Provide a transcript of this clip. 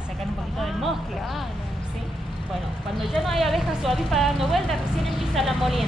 Sacar un poquito del mosto. Claro. ¿Sí? Bueno, cuando ya no hay abejas o avispas dando vueltas, recién empieza la molienda.